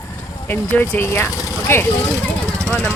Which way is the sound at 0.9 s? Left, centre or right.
Left.